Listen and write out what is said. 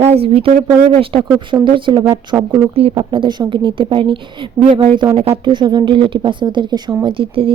Guys, ভিতরে পরিবেশটা খুব সুন্দর ছিল, বাট সবগুলো ক্লিপ আপনাদের সঙ্গে নিতে পারিনি। বিয়ে বাড়িতে অনেক আত্মীয় স্বজন রিলেটিভ আছে, ওদেরকে সময় দিতে।